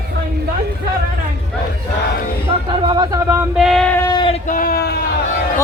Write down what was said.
संघं शरणं. Doctor Babasaheb Ambedkar.